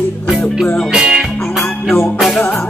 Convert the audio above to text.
Secret world, I like no other.